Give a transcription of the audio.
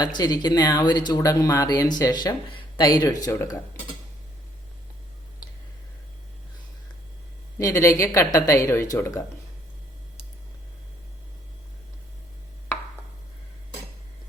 തിളച്ചിരിക്കുന്ന ആ ഒരു ചൂടങ്ങ് മാറിയതിന് ശേഷം തൈര് ഒഴിച്ചു കൊടുക്കാം. ഇനി ഇതിലേക്ക് കട്ട തൈര് ഒഴിച്ചു കൊടുക്കാം.